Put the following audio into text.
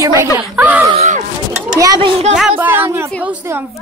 You're making a video. Yeah, but he's gonna post it on YouTube. Post it on.